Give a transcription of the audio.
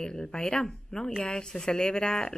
Bayram, ¿no? Ya se celebra